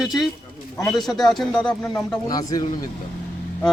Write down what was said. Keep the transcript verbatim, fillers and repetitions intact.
এসেছি। আমাদের সাথে আছেন দাদা, আপনার নামটা বলুন। নাসিরুল মিদ্যা।